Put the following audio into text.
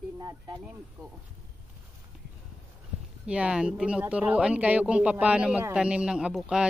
Tinatanim ko. Yan, tinuturuan kayo kung paano magtanim ng avocado.